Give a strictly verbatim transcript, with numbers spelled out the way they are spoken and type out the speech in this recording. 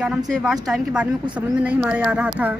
क्या नाम से वॉच टाइम के बारे में कुछ समझ में नहीं हमारे आ रहा था।